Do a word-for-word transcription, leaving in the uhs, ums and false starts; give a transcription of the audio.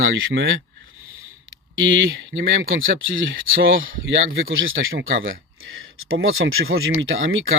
I nie miałem koncepcji, co, jak wykorzystać tą kawę. Z pomocą przychodzi mi ta Amica.